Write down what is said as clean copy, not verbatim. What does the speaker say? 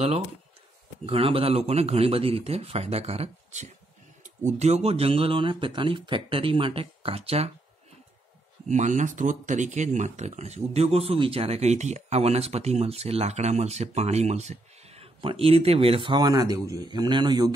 જંગલો ઘણા બધા લોકોને ઘણી બધી રીતે ફાયદાકારક છે. ઉદ્યોગો જંગલોને પોતાની ફેક્ટરી માટે કાચા માલના સ્ત્રોત તરીકે જ માત્ર ગણે છે. ઉદ્યોગો શું વિચારે કે અહીંથી આ વનસ્પતિ મળશે, લાકડા મળશે, પાણી મળશે, પણ એ રીતે વેડફાવા ના દેવું જોઈએ. એમણે એનો યોગ્ય